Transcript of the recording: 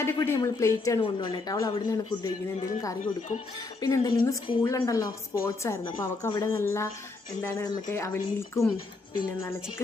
കൂട്ടി നമ്മൾ പ്ലേറ്റാണ് കൊണ്ടുപോകണം കേട്ടോ. അവൾ അവിടെ നിന്നാണ് ഫുഡ് കഴിക്കുന്നത്. എന്തെങ്കിലും കറി കൊടുക്കും. പിന്നെ എന്തായാലും ഇന്ന് സ്കൂളിലുണ്ടല്ലോ സ്പോർട്സ് ആയിരുന്നു. അപ്പോൾ അവൾക്ക് അവിടെ നല്ല എന്താണ് മറ്റേ അവൽ മിൽക്കും പിന്നെ നല്ല ചിക്കൻ.